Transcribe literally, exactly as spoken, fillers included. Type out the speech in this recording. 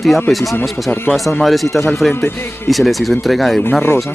Pues hicimos pasar todas estas madrecitas al frente y se les hizo entrega de una rosa.